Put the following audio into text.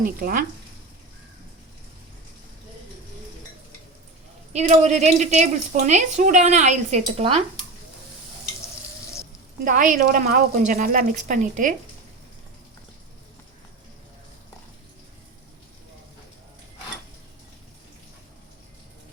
பண்ணிக்கலாம். இதில் ஒரு 2 டேபிள் ஸ்பூனு சூடான ஆயில் சேர்த்துக்கலாம். இந்த ஆயிலோட மாவை கொஞ்சம் நல்லா மிக்ஸ் பண்ணிவிட்டு.